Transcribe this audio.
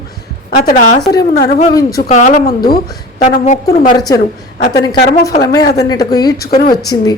అతడు ఆశ్చర్యమును అనుభవించు కాలమందు తన మొక్కును మరచెను. అతని కర్మఫలమే అతనిటకు ఈడ్చుకొని వచ్చింది.